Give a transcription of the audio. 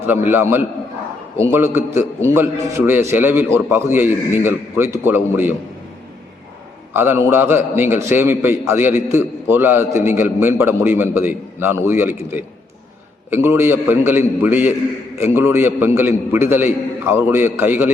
இல்லாமல் உங்களுடைய செலவில் ஒரு பகுதியையும் நீங்கள் குறைத்துக் கொள்ளவும் முடியும். அதன் ஊடாக நீங்கள் சேமிப்பை அதிகரித்து பொருளாதாரத்தில் நீங்கள் மேம்பட முடியும் என்பதை நான் உறுதியளிக்கின்றேன். எங்களுடைய பெண்களின் விடுதலை அவர்களுடைய கைகளில்.